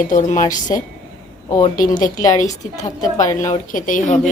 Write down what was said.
দৌড় মারছে, ও ডিম দেখলে আর স্থির থাকতে পারে না, ওর খেতেই হবে।